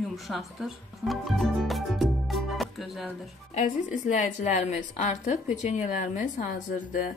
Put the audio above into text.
Yumşaqdır. Gözəldir. Əziz izləyicilərimiz, artıq peçenyelərimiz hazırdır.